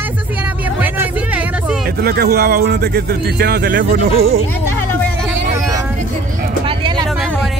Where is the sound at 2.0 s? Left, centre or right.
Right.